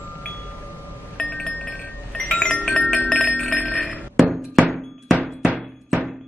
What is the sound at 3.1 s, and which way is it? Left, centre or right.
Wind chime, centre.